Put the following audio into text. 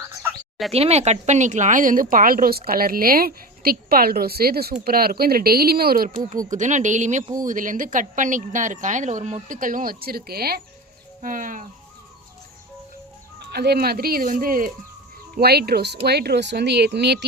எல்லாத்தையும் நம்ம கட் பண்ணிக்கலாம். இது வந்து பால் ரோஸ் கலர்லேயே திக் பால் ரோஸு. இது சூப்பராக இருக்கும். இதில் டெய்லியுமே ஒரு ஒரு பூ பூக்குது. நான் டெய்லியுமே பூ இதுலேருந்து கட் பண்ணிக்கிட்டு தான் இருக்கேன். இதில் ஒரு மொட்டுக்களும் வச்சுருக்கு. அதே மாதிரி இது வந்து white rose. White rose வந்து நேற்று.